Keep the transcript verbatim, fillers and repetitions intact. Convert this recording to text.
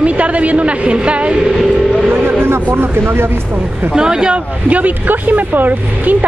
Mi tarde viendo una hentai. Yo ya vi una porno que no había visto. No, yo, yo vi Cógeme por quinta.